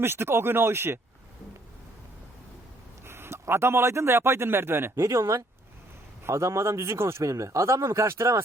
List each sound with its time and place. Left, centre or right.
0.0 s speech: right
3.1 s a man's voice: right